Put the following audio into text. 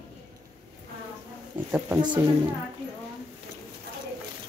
Ito pang swimming.